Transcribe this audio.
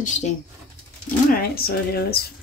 Interesting. All right, so here, let's